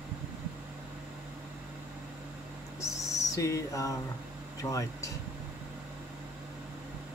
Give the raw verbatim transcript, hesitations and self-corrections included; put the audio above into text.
C R Wright.